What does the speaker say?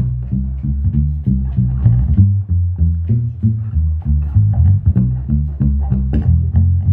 (no speech)